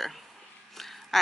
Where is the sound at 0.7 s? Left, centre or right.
Centre.